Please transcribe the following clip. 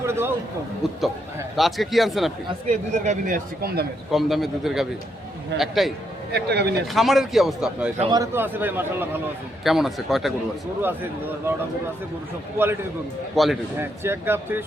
করে দেওয়া উত্তম। উত্তম। তো আজকে কি আনছেন আপনি? আজকে দুধের গাভী নিয়ে আসছি, কম দামের। কম দামে দুধের গাভী। হ্যাঁ। একটাই? একটা গাভী নিয়ে আসছি। খামারের কি অবস্থা আপনার এটা? খামারে তো আছে ভাই, মাশাআল্লাহ ভালো আছে। কেমন আছে? কয়টা গরু আছে? গরু আছে 10-12টা গরু আছে, গরু সব কোয়ালিটির গরু। কোয়ালিটির। হ্যাঁ, চেক গাপ থেকে।